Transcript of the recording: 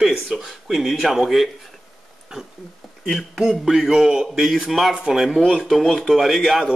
Stesso. Quindi diciamo che il pubblico degli smartphone è molto molto variegato.